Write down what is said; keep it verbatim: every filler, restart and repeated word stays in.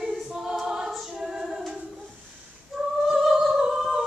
Pacem.